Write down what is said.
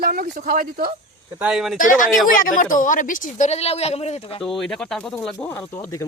অন্য কিছু খাওয়াই দিত। তাই মানে ছোট ভাই ওই আগে মরতো, আরে বৃষ্টি ধরে দিলে ওই আগে মরে যেত। তো এটা করতে আর কতক্ষণ লাগবো? আর তো অর্ধেকের।